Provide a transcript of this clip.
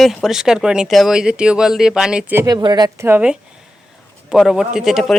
পরিষ্কার করে নিতে হবে। ওই যে টিউবওয়েল দিয়ে পানি চেপে ভরে রাখতে হবে, পরবর্তীতে এটা।